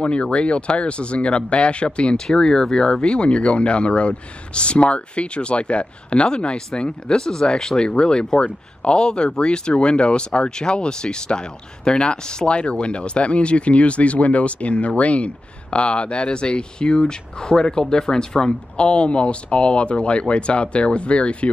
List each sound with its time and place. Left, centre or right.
0.0 s speech: left
2.1 s speech: left
18.5 s speech: left